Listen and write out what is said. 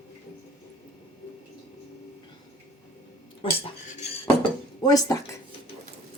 Ось так. Ось так.